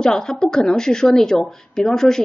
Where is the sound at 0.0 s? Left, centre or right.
Centre.